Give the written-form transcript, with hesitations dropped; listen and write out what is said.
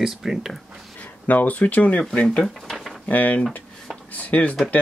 This printer. Now switch on your printer, and here's the test.